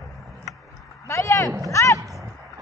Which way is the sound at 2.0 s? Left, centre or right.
Right.